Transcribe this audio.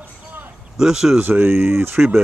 This is a 3-bed.